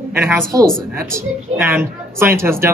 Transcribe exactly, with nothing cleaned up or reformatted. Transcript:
And it has holes in it. And scientists